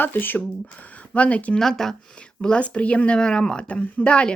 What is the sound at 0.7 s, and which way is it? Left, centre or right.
Speech, left.